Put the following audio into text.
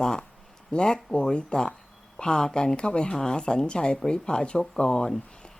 ะ และโกริตะ พากันเข้าไปหาสัญชัยปริพาชกก่อน